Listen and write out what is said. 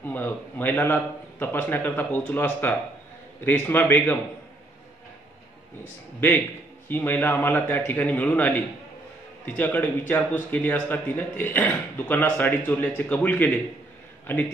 महिलाला तपासण्याकरता पोहोचलो असता रेश्मा बेगम बेग ही महिला आम्हाला त्या ठिकाणी मिळून आली. तिच्याकडे विचारपूस केली असता तिने ते दुकानात साडी चोरल्याचे कबूल केले आणि.